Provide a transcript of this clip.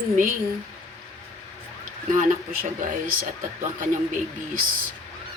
Ming. Nanganak po siya, guys, at tatlo ang kanyang babies.